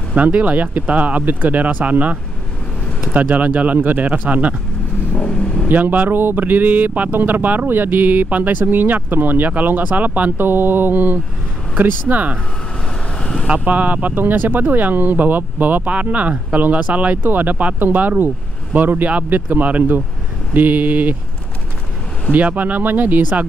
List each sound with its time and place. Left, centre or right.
0.1 s speech: right
5.1 s speech: centre
5.7 s speech: right
13.2 s vehicle: centre
13.7 s speech: right
22.3 s speech: right